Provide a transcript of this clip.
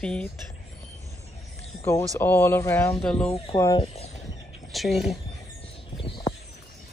Feet. Goes all around the loquat tree.